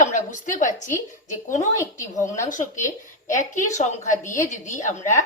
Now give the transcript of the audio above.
আমরা বুঝতে পারছি যে কোনো একটি ভগ্নাংশকে একই সংখ্যা দিয়ে যদি আমরা